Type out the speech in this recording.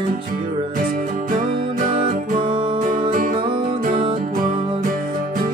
Cheer us. No, not one, no, not one.